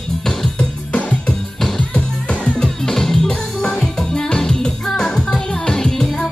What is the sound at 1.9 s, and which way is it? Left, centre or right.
Music, left.